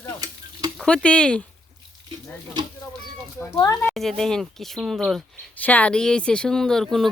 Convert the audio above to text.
ক্ষতি। যে দেখেন কি সুন্দর শাড়ি হয়েছে, সুন্দর কোনো।